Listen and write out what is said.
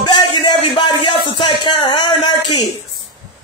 Begging everybody else to take care of her and her kids.